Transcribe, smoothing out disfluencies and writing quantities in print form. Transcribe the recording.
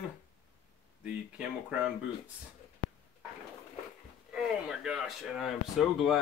The Camelcrown boots. Oh my gosh, and I am so glad.